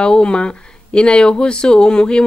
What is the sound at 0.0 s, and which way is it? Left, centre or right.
Speech, left.